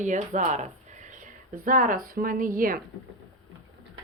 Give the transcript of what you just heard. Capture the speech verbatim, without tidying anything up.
Є зараз. Зараз в мене є.